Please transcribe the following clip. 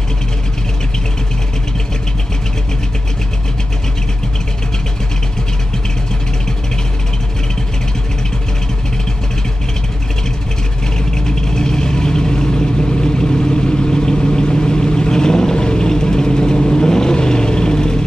(no speech)